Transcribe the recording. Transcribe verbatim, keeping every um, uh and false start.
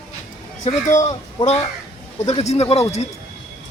সেটা তো ওরা ওদেরকে চিন্তা করা উচিত।